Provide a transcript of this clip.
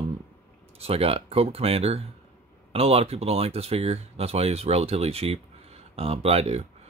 So I got Cobra Commander. I know a lot of people don't like this figure. That's why he's relatively cheap, but I do.